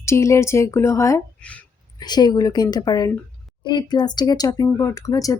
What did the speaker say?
স্টিলের যেগুলো হয় সেইগুলো কিনতে পারেন। এই প্লাস্টিকের চপিং বোর্ডগুলো যে।